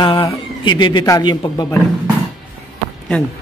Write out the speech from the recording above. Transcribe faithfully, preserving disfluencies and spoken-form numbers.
Uh, ide-detalye yung pagbabalot. Yan.